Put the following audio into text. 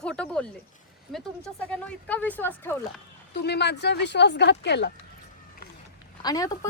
खोटं बोलले. मी तुमच्या सगळ्यांना इतका विश्वास ठेवला, तुम्ही माझा विश्वासघात केला आणि आता.